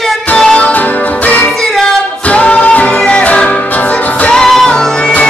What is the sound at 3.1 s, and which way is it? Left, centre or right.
Music, left.